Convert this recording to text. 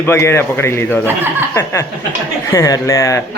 પગ એણે પકડી લીધો હતો એટલે.